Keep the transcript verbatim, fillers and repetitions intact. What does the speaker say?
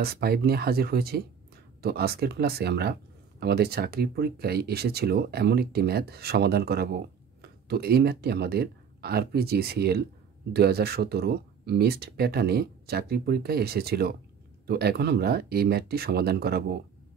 Class five নিয়ে হাজির হয়েছি। তো আজকের ক্লাসে আমরা আমাদের চাকরির পরীক্ষায় এসেছিল এমন একটি ম্যাথ সমাধান করাবো। তো এই ম্যাথটি আমাদের আরপিজিসিএল দু হাজার সতেরো মিসড প্যাটার্নে চাকরির পরীক্ষায় এসেছিল। তো এখন আমরা এই ম্যাথটি সমাধান করাবো।